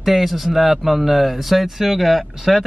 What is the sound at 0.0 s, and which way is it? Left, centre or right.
A man's voice, centre.